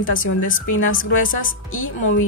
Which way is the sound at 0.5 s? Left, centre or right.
Centre.